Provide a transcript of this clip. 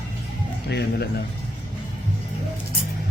Ayan, wala na.